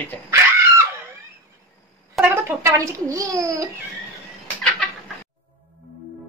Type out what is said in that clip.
দেখো তো ঠোঁটটা বানিয়েছে কি।